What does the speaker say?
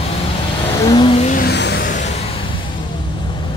(no speech)